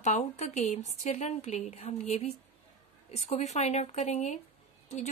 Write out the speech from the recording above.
About the games children played, हम ये भी इसको भी फाइंड आउट करेंगे कि जो।